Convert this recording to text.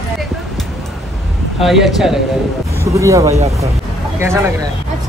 हाँ ये अच्छा लग रहा है। शुक्रिया भाई आपका। कैसा लग रहा है?